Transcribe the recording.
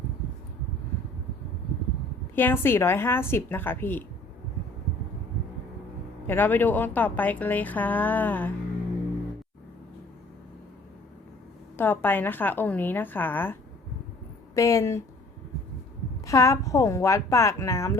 เพียง 450 นะคะพี่ เดี๋ยวเราไปดูองค์ต่อไปกันเลยค่ะ ต่อไปนะคะ องค์นี้นะคะ เป็น พระผงวัดปากน้ำ